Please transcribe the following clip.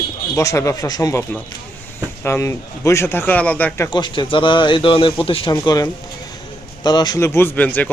বসার ব্যবসা সম্ভব না, কারণ বসে থাকা আলাদা একটা কষ্টে। যারা এই ধরনের প্রতিষ্ঠান করেন তারা আসলে বুঝবেন যে।